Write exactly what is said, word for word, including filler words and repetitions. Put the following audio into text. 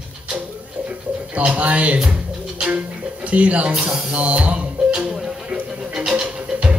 ต่อไป ที่เราจะร้อง